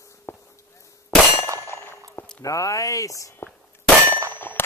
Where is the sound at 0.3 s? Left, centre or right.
Left.